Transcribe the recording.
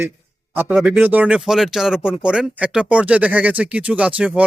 আপনারা বিভিন্ন ধরনের ফলের চারা রোপণ করেন, একটা পর্যায়ে দেখা গেছে কিছু গাছে ফল।